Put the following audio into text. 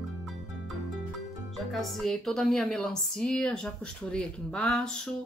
Já caseei toda a minha melancia, já costurei aqui embaixo.